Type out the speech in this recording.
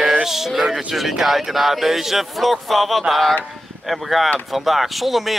Leuk dat jullie kijken naar deze vlog van vandaag. En we gaan vandaag zonder meer.